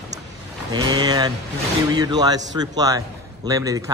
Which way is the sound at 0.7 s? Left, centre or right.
Centre.